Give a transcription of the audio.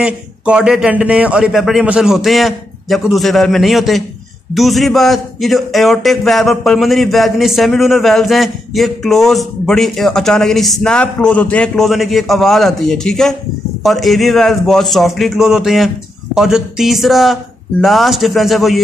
कॉर्डे टेंडने और ये papillary muscle होते हैं, जबकि दूसरे वाल्व में नहीं होते। दूसरी बात, ये जो एओर्टिक वाल्व और पल्मोनरी वाल्व यानी सेमिलूनर वाल्व्स हैं, ये क्लोज बड़ी अचानक यानी स्नैप क्लोज होते हैं, क्लोज होने की एक आवाज़ आती है, ठीक है। और एवी वाल्व बहुत सॉफ्टली क्लोज होते हैं। और जो तीसरा लास्ट डिफरेंस है वो ये।